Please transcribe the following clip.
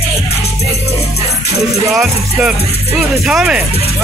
This is awesome stuff. Ooh, this helmet.